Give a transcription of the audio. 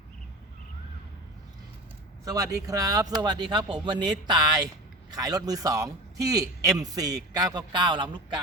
สวัสดีครับ สวัสดีครับผมวันนี้ตายขายรถมือสองที่ MC 999ลำลูกกา